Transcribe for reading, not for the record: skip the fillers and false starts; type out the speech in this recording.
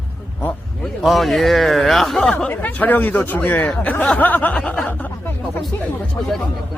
아, 예. 촬영이 더 중요해.